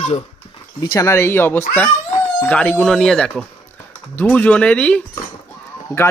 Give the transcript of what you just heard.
বিছানার এই অবস্থা, গাড়িগুলো নিয়ে দেখো দুজনেরই গাড়ি।